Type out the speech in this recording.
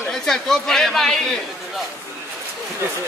Él saltó para llamar a usted.